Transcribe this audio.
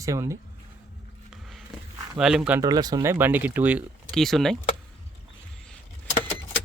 ఉంది. Volume controllers ఉన్నాయి. బండికి 2 కీస్ ఉన్నాయి.